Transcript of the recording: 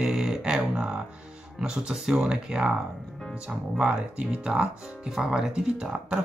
È un'associazione che ha, diciamo, varie attività, che fa varie attività, tra